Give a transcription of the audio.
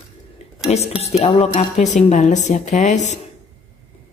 Wis Gusti Allah kabeh sing bales ya, guys.